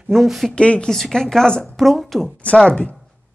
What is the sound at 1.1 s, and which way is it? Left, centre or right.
Speech, centre.